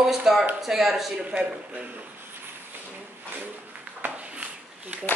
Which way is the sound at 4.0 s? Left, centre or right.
Right.